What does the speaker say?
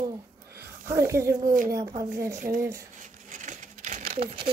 Herkesi böyle yapabilirsiniz.